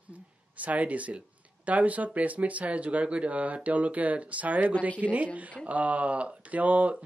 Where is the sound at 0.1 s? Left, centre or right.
Right.